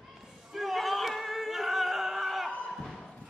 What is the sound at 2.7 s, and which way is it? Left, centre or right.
Thump, centre.